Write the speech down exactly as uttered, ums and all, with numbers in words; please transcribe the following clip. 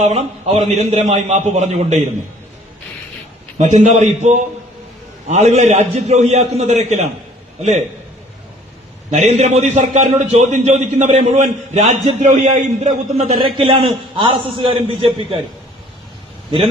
അവർ നിരന്തരമായി മാപ്പ് പറഞ്ഞുകൊണ്ടേയിരുന്നു. മറ്റെന്താ പറയുക, ഇപ്പോ ആളുകളെ രാജ്യദ്രോഹിയാക്കുന്ന തിരക്കിലാണ്, അല്ലേ? നരേന്ദ്രമോദി സർക്കാരിനോട് ചോദ്യം ചോദിക്കുന്നവരെ മുഴുവൻ രാജ്യദ്രോഹിയായി മുദ്ര കുത്തുന്ന തിരക്കിലാണ് ആർ എസ് എസുകാരും ബി ജെ പിക്കാരും.